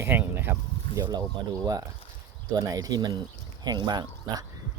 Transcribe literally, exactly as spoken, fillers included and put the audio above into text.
แห้งนะครับ เดี๋ยวเรามาดูว่า ตัวไหนที่มันแห้งบ้างนะ